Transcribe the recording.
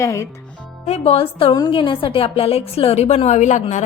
आहेत. हे बॉल्स तळून घेण्यासाठी आपल्याला एक स्लरी बनवावी लागणार.